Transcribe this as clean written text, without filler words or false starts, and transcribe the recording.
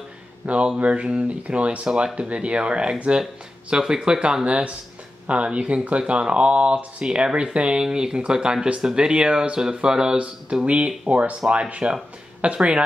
In the old version, you can only select a video or exit. So if we click on this, you can click on all to see everything. You can click on just the videos or the photos, delete, or a slideshow. That's pretty nice.